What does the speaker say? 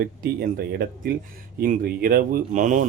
என்ற இடத்தில் இன்று இரவு மனோ.